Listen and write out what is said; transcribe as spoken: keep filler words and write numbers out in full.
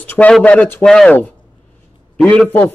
twelve out of twelve. Beautiful.